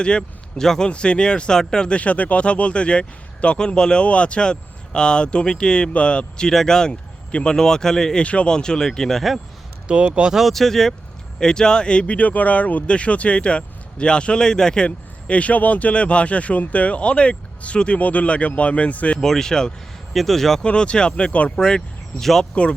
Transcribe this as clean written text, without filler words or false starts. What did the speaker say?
যে যখন সিনিয়র স্যারটারদের সাথে কথা বলতে যাই তখন বলে, ও আচ্ছা, তুমি কি চিটাগাং কিংবা নোয়াখালী এইসব অঞ্চলের কিনা। হ্যাঁ, তো কথা হচ্ছে যে এই ভিডিও করার উদ্দেশ্য হচ্ছে এটা যে আসলেই দেখেন এইসব অঞ্চলের ভাষা শুনতে অনেক শ্রুতিমধুর লাগে, ময়মনসিংহ, বরিশাল। কিন্তু যখন হচ্ছে আপনি কর্পোরেট জব করবেন।